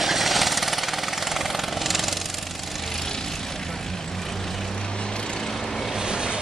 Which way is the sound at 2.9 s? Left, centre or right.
Centre.